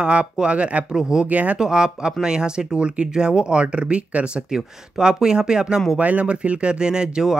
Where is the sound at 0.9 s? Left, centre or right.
Centre.